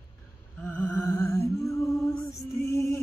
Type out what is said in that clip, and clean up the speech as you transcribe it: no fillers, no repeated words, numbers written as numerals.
Agnus.